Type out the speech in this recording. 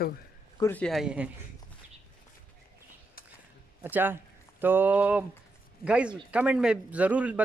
कुर्सी आई हैं। अच्छा तो गाइस कमेंट में ज़रूर।